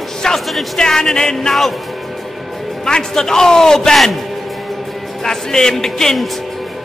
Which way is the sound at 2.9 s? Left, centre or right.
Left.